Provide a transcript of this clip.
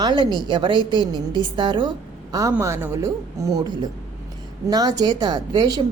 వాళ్ళని ఎవరైతే నిందిస్తారో ఆ మానవులు మూఢులు. నా చేత ద్వేషం.